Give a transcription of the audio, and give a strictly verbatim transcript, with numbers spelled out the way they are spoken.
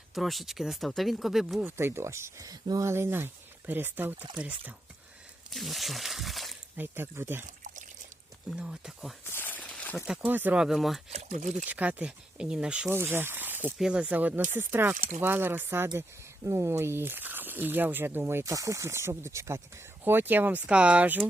Трошечки настав. Та він коби був той дощ. Ну, але най, перестав, то перестав. Нічого, най так буде. Ну, отако. Отако зробимо. Не буду чекати ні на що, вже купила заодно. Сестра купувала розсади. Ну і, і я вже думаю, та куплю, що буду чекати. Хоч я вам скажу.